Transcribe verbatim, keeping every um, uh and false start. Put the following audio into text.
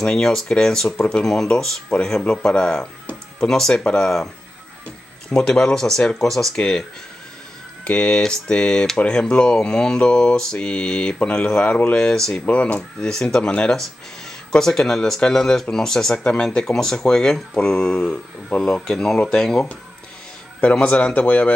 Niños creen sus propios mundos, por ejemplo, para, pues no sé, para motivarlos a hacer cosas que, que este, por ejemplo, mundos y ponerles árboles y bueno, distintas maneras. Cosa que en el Skylanders pues no sé exactamente cómo se juegue, por, por lo que no lo tengo. Pero más adelante voy a ver.